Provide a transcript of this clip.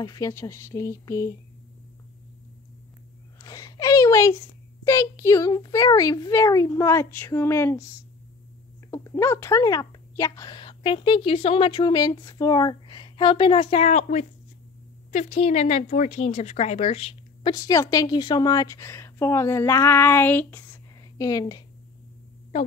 I feel so sleepy. Anyways, thank you very, very much, humans. No, turn it up. Yeah. Okay, thank you so much, humans, for helping us out with 15 and then 14 subscribers. But still, thank you so much for all the likes and the